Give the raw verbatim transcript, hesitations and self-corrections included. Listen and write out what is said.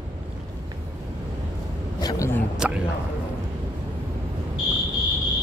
嗯，赞啊！